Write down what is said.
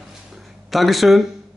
Dankeschön.